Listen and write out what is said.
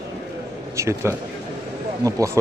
Чей-то, ну, плохой.